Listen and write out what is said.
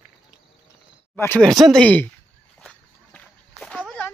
बाटो भेट्छ नि त यी।